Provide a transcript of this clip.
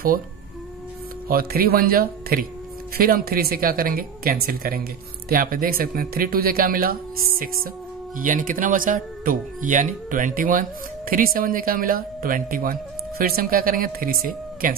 4 और 3 1 जा 3। फिर हम 3 से क्या करेंगे, कैंसिल करेंगे। तो यहाँ पे देख सकते हैं 3 2 जा क्या मिला 6, यानी कितना बचा 2, यानी 21। 3 7 जा क्या मिला 21। फिर से हम क्या करेंगे, 3 से कैंसिल।